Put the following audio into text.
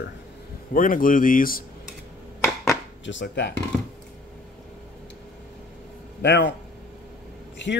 We're going to glue these just like that. Now, here